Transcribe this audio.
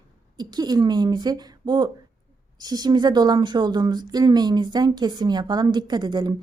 İki ilmeğimizi bu şişimize dolamış olduğumuz ilmeğimizden kesim yapalım. Dikkat edelim.